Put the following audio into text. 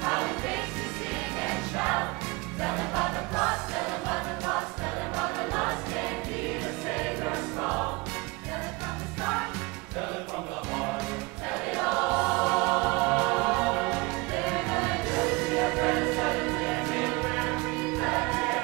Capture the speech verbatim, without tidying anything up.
How it makes you sing and shout. Tell 'em about the cross, tell 'em about the cross, tell 'em about the lost can hear the Savior's call. Tell it from the start, Tell it from the heart. Tell it all. Tell it to your friends, tell it to your kin, tell it to your